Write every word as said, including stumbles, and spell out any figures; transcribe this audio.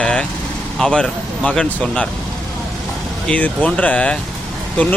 அவர் மகன் சொன்னார். இது போன்ற தொண்ணூறு.